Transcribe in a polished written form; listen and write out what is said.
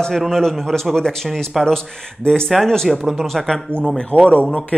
A ser uno de los mejores juegos de acción y disparos de este año, si de pronto no sacan uno mejor o uno que